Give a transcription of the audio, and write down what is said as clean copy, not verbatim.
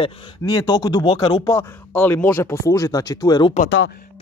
Nije toliko duboka rupa, ali može poslužiti, znači tu je rupa ta.